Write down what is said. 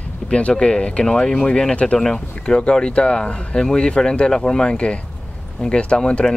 Y pienso que nos va a ir muy bien este torneo. Y creo que ahorita es muy diferente la forma en que estamos entrenando.